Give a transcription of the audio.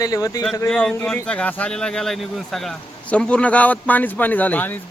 होती सगळी वाहून गेली. घास आलेला गेला निघून सगळा. संपूर्ण गावात पाणीच पाणी झालंय. पाणीच.